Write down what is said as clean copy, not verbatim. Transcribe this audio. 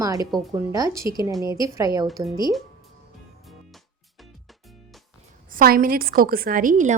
మాడిపోకుండా చికెన్ అనేది ఫ్రై అవుతుంది. 5 మినిట్స్కి ఒకసారి ఇలా.